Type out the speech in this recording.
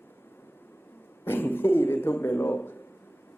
เป็นหนี้เป็นทุกข์ในโลก